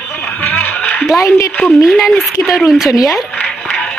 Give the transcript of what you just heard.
ब्लाइन्डेडको मिना निस्किँदा रुन्छन् यार।